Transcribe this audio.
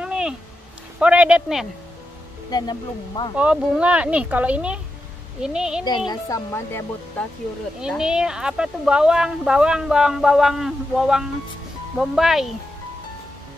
Nih. Var är det nen? Denna blomma. Oh, bunga nih. Kalau ini. Denna samma, det är borta fjoröta. Ini apa tuh bawang, bawang, bawang, bawang, bawang bombay.